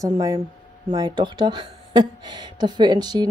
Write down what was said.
Meine Tochter dafür entschieden.